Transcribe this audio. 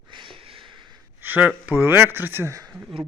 Ще по електриці.